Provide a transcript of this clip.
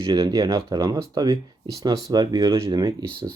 Hücreden diğerine aktarılamaz. Tabi istisnası var. Biyoloji demek.